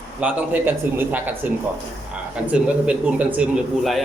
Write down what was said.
เราต้อง test กันซึมหรือทากันซึมก่อนกันซึมก็คือเป็นปูนกันซึมหรือปูนไร้